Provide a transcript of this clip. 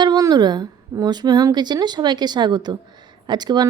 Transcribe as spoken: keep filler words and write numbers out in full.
বন্ধুরা, মৌসুমি হোম কিচেনে সবাইকে স্বাগত। আজকে।